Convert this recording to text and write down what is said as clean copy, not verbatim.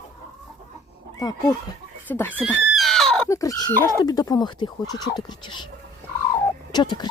Так, курка, сідай, сідай. Не кричи, я ж тобі допомогти хочу. Чого ти кричиш? Чого ти кричиш?